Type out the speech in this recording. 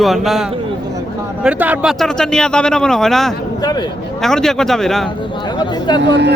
না, এটা তো আর বাচ্চা টাচ্চা নিয়ে যাবে না মনে হয় না? যাবে। এখন দু একবার যাবে না?